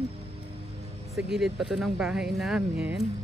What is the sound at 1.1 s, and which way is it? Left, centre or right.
Speech, centre.